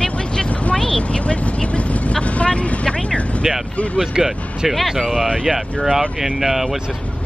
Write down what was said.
It was just quaint. It was a fun diner. Yeah, the food was good too. Yes. So yeah, if you're out in what's this?